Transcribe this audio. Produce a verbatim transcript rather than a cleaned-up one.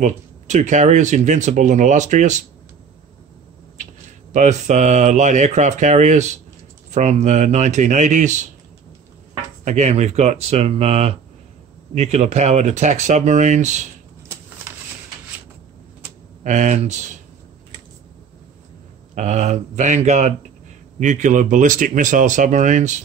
Well, two carriers, Invincible and Illustrious, both uh, light aircraft carriers from the nineteen eighties. Again, we've got some uh, nuclear-powered attack submarines and uh, Vanguard nuclear ballistic missile submarines.